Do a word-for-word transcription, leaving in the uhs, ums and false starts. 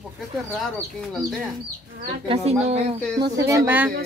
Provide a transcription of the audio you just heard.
Porque esto es raro aquí en la aldea. Porque Casi no, no se ven, va.